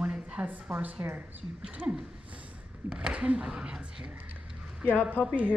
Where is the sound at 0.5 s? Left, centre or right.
Right.